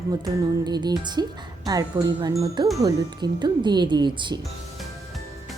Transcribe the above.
মতো নুন দিয়ে দিয়েছি আর পরিমাণ মতো হলুদ কিন্তু দিয়ে দিয়েছি।